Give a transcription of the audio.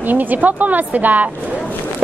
이미지 퍼포먼스가.